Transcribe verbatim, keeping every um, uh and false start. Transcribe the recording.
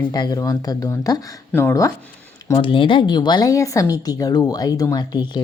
ಆಗಿರುವಂಥದ್ದು ಅಂತ ನೋಡುವ. ಮೊದಲನೇದಾಗಿ ವಲಯ ಸಮಿತಿಗಳು ಐದು ಮಾರ್ಕಿಗೆ.